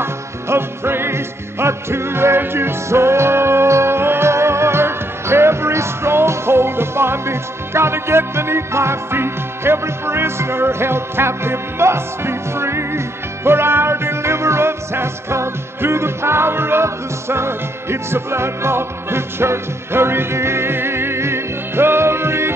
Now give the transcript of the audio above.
Of praise, a two-edged sword. Every stronghold of bondage gotta get beneath my feet. Every prisoner held captive must be free. For our deliverance has come through the power of the Son. It's the blood-bought, the church, the redeemed, the redeemed.